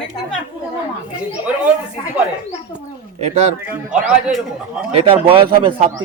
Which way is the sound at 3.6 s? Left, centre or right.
Centre.